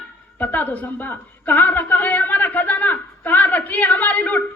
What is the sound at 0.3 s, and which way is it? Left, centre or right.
A woman's voice, left.